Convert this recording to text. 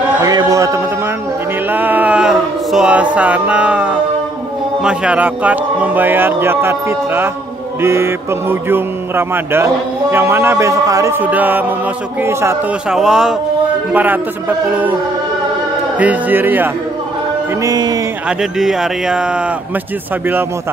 Oke, buat teman-teman, inilah suasana masyarakat membayar zakat fitrah di penghujung Ramadan, yang mana besok hari sudah memasuki 1 Syawal 440 Hijriah. Ini ada di area Masjid Sabilal.